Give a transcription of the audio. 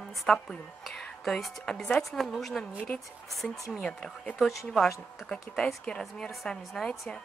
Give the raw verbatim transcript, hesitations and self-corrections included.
стопы. То есть обязательно нужно мерить в сантиметрах. Это очень важно, так как китайские размеры, сами знаете,